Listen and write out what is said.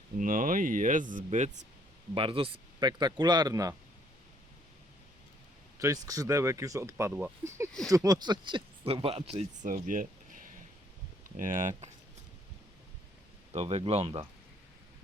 No i jest zbyt bardzo spektakularna. Część skrzydełek już odpadła. Tu możecie zobaczyć sobie, jak to wygląda.